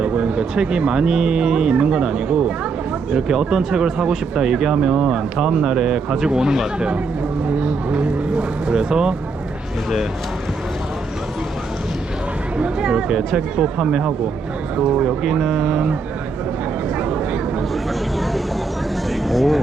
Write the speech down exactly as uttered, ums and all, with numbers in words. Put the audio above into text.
그러니까 책이 많이 있는 건 아니고 이렇게 어떤 책을 사고 싶다 얘기하면 다음 날에 가지고 오는 것 같아요. 그래서 이제 이렇게 책도 판매하고 또 여기는 오.